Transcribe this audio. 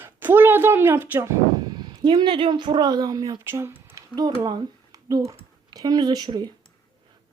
Full adam yapacağım. Yemin ediyorum full adam yapacağım. Dur lan. Dur. Temizle şurayı.